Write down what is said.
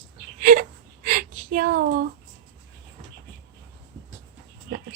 귀여워.